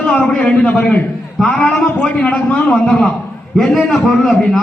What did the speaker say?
வரக்கூடிய 2 நபர்கள் தாராளமா போட்டி நடக்கும்போது வந்துடலாம். என்னென்ன பொருள் அப்படின்னா.